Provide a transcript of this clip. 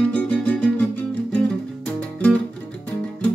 (no speech)